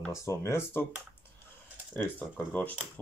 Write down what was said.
Na svom mjestu. Isto kad ga hoćete.